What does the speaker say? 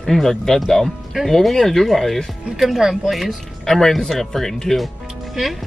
They're good though. What are we going to do about these? Give them to our employees. I'm rating this like a friggin' 2.